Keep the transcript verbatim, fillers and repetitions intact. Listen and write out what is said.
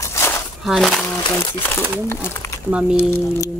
Hannah Francisco yun, at Mami.